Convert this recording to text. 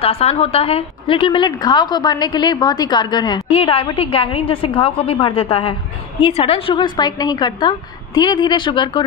आसान होता है। लिटिल मिलेट घाव को भरने के लिए बहुत ही कारगर है। ये डायबिटिक गैंग्रीन जैसे घाव को भी भर देता है। ये sudden sugar spike नहीं करता, धीरे धीरे शुगर को।